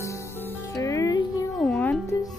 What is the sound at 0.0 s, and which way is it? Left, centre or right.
Music, centre.